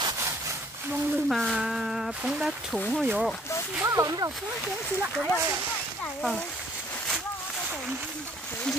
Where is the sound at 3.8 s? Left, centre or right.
Right.